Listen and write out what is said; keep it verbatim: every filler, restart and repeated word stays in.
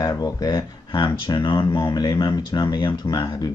در واقع همچنان معامله من می‌تونم بگم تو محدوده.